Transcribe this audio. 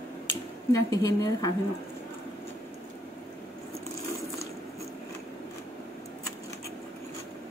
อยากจะเห็นเลยค่ะพี่น้อง